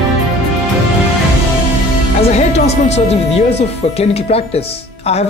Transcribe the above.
As a hair transplant surgeon with years of clinical practice, I have